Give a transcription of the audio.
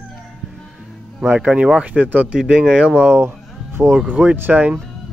Maar ik kan niet wachten tot die dingen helemaal volgegroeid zijn.